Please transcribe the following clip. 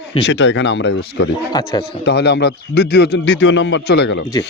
সেটা এখানে আমরা ইউজ করি। আচ্ছা আচ্ছা। তাহলে আমরা দ্বিতীয় নম্বর চলে গেল। জি।